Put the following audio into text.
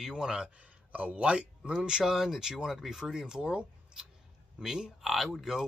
You want a white moonshine that you want it to be fruity and floral? Me, I would go